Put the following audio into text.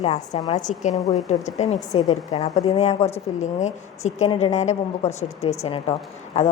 Last നമ്മൾ ആ ചിക്കനും കൂടി ഇട്ട് കൊടുത്തിട്ട് മിക്സ് ചെയ്തെടുക്കുകയാണ്. അപ്പോൾ ഇതിൽ നിന്ന് ഞാൻ കുറച്ച് ഫില്ലിങ് ചിക്കൻ ഇടുന്നതിന്റെ മുമ്പ് കുറച്ച് എടുത്ത് വെച്ചാണ് കേട്ടോ. അത്.